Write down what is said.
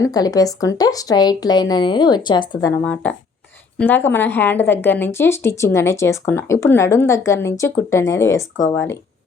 కలిపేసుకుంటే straight line అనేది వచ్చేస్తుంది అనమాట. ఇందాక మనం హ్యాండ్ దగ్గర నుంచి స్టిచ్చింగ్ అనేది చేసుకున్నాం. ఇప్పుడు నడుం దగ్గర నుంచి కుట్టు అనేది వేసుకోవాలి.